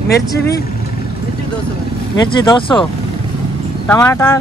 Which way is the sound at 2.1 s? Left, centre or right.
Centre.